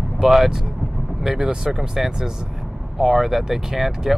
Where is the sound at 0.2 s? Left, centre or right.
Centre.